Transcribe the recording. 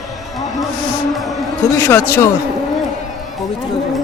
খুবই স্বচ্ছ পবিত্র জল।